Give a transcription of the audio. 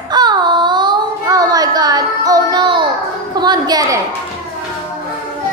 Oh my god. Oh no. Come on, get it.